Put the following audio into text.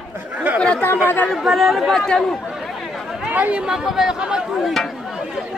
Kura tamba gal balal batanu. Ayi ma ko be xama tuwi.